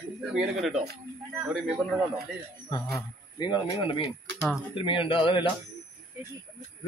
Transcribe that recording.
മീനൊക്കെ ഉണ്ട് കേട്ടോ. അവിടെ മീൻ പറഞ്ഞോ? മീനുണ്ട്, മീൻ ഒത്തിരി മീനുണ്ട്. അതല്ല.